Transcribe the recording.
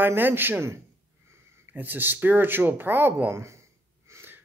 Dimension. It's a spiritual problem.